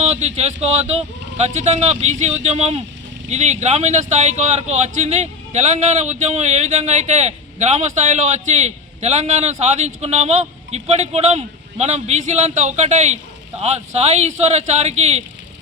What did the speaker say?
చేసుకోవద్దు. ఖచ్చితంగా బీసీ ఉద్యమం ఇది గ్రామీణ స్థాయికి వరకు వచ్చింది. తెలంగాణ ఉద్యమం ఏ విధంగా అయితే గ్రామ స్థాయిలో వచ్చి తెలంగాణ సాధించుకున్నామో ఇప్పటికి కూడా మనం బీసీలంతా ఒకటై సాయి ఈశ్వరాచారికి.